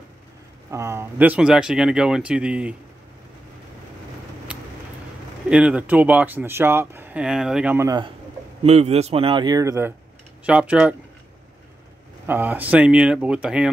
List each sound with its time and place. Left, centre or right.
0.7 s speech: centre
4.5 s a sound: centre
5.5 s speech: centre
8.6 s speech: right; by 11.0 s centre
12.3 s speech: centre